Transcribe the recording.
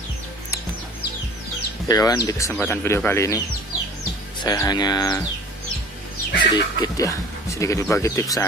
Oke kawan, di kesempatan video kali ini saya hanya sedikit berbagi tips.